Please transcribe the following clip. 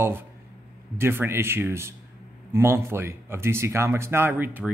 Different issues monthly of DC Comics. Now I read 3.